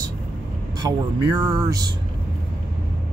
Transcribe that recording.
Power mirrors.